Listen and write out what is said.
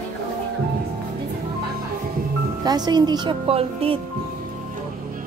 Kaso hindi siya folded.